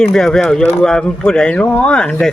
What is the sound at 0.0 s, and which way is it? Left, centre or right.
Speech, centre.